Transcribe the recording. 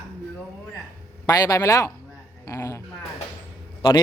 ไปมาแล้ว ตอนนี้